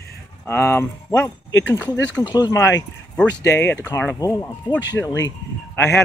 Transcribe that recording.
Well, this concludes my first day at the carnival. Unfortunately, I had